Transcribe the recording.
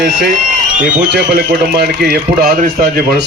చేసి ఈ బూచేపల్లి కుటుంబానికి ఎప్పుడు ఆదరిస్తా అని చెప్పి.